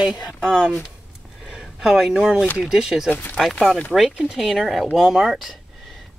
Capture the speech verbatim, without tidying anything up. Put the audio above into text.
Um, how I normally do dishes. I found a great container at Walmart.